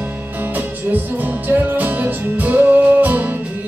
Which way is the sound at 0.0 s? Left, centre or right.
Right.